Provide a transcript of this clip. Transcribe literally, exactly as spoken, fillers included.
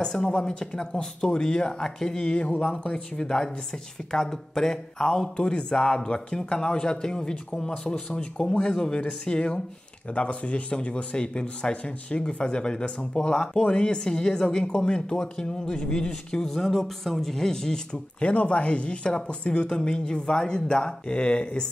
Apareceu novamente aqui na consultoria aquele erro lá no Conectividade de certificado pré-autorizado. Aqui no canal já tem um vídeo com uma solução de como resolver esse erro. Eu dava a sugestão de você ir pelo site antigo e fazer a validação por lá. Porém, esses dias alguém comentou aqui num dos vídeos que usando a opção de registro, renovar registro, era possível também de validar é, esse